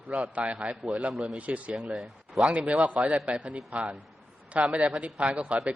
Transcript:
รอดตายหายป่วยร่ำรวยมีชื่อเสียงเลย หวังเพียงว่าขอให้ได้ไปพระนิพพาน ถ้าไม่ได้พระนิพพานก็ขอให้ไป